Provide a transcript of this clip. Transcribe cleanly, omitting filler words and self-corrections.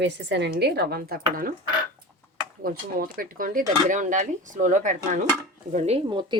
వేసేసానండి రవ్వ అంతా కూడాను. కొంచెం మూత పెట్టుకోండి, దగ్గరే ఉండాలి. స్లోలో పెడుతున్నాను. ఇదిగోండి మూత.